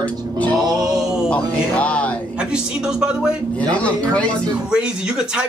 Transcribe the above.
Oh, AI. Have you seen those, by the way? Yeah, they look crazy. Crazy. You could type.